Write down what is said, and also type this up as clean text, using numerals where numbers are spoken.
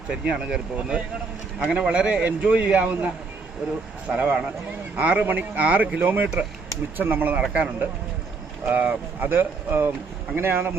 ചെരിഞ്ഞാണ് കയറി പോകുന്നത്. അങ്ങനെ വളരെ എൻജോയ് ചെയ്യാവുന്ന ഒരു സ്ഥലമാണ്. 6 കിലോമീറ്റർ മിച്ചം നമ്മൾ നടക്കാനുണ്ട്. അത് അങ്ങനെയാണ്.